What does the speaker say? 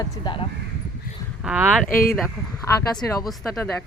দাঁড়াও। আর এই দেখো আকাশের অবস্থাটা দেখো।